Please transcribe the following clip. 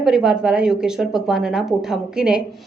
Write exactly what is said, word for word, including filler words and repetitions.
પરિવાર દ્વારા યોગેશ્વર ભગવાનના પોઠા મૂકીને.